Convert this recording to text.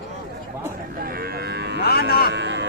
না না।